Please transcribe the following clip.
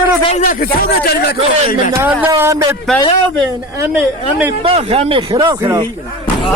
Em ê peya bên, em ê bax, em ê xirab xirab.